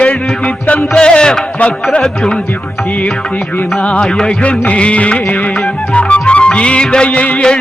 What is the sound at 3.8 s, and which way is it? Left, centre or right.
Music, centre.